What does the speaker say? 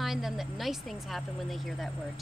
Remind them that nice things happen when they hear that word.